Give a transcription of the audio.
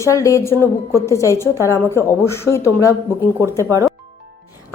Special day এর জন্য বুক করতে চাইছো, তারা আমাকে অবশ্যই তোমরা বুকিং করতে পারো।